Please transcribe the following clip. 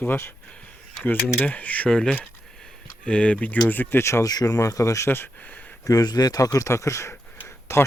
Var. Gözümde şöyle bir gözlükle çalışıyorum arkadaşlar. Gözlüğe takır takır taş.